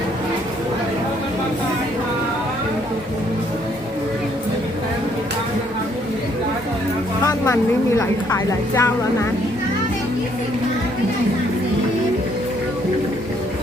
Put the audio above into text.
ทอดมันนี่มีหลายขายหลายเจ้าแล้วนะ